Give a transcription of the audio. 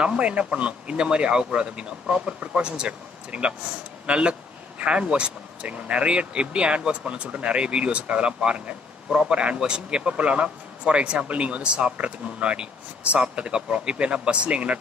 நம்ம என்ன பண்ணணும் இந்த மாதிரி ஆகக்கூடாது அப்படின்னா ப்ராப்பர் ப்ரிகாஷன்ஸ் எடுக்கணும், சரிங்களா? நல்ல ஹேண்ட் வாஷ் பண்ணணும், சரிங்களா? நிறைய எப்படி ஹேண்ட் வாஷ் பண்ணணும்னு சொல்லிட்டு நிறைய வீடியோஸ் இருக்குது, அதெல்லாம் பாருங்கள். Proper hand washing எப்போ பண்ணலாம்னா, ஃபார் எக்ஸாம்பிள் நீங்கள் வந்து சாப்பிட்றதுக்கு முன்னாடி, சாப்பிட்டதுக்கப்புறம், இப்போ என்ன பஸ்ஸில் எங்கன்னா